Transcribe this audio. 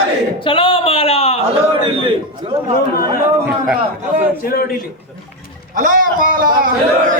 చలో మాలా. చలో ఢిల్లీ. హలో మాలా.